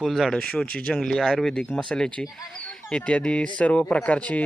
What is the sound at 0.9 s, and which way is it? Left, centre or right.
Speech, centre.